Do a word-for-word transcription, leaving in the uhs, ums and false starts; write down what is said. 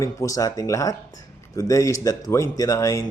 Po sa ating lahat. Today is the twenty-ninth.